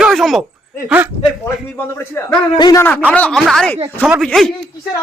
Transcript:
কিভাবে সম্ভব? হ্যাঁ, এই না না, আমরা আরে সবার এই। কিসের?